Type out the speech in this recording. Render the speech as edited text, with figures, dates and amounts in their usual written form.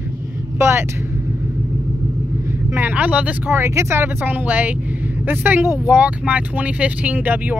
But man, I love this car. It gets out of its own way. This thing will walk my 2015